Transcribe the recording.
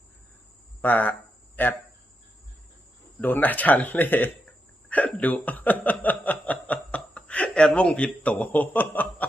ว่าแอดโดนอาจารย์เล่ดุ แอดวงผิดโต